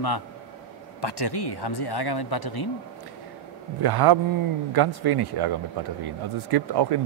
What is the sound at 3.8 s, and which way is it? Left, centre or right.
A man's voice, right.